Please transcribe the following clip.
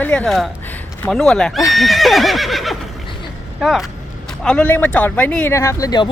เรียกหมอนวดแหละ ก็เอารถเล็กมาจอดไว้นี่นะครับ แล้วเดี๋ยว